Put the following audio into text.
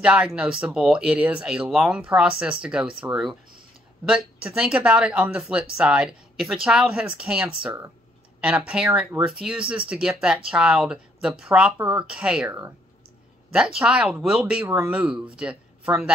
Diagnosable. It is a long process to go through. But to think about it on the flip side, if a child has cancer and a parent refuses to get that child the proper care, that child will be removed from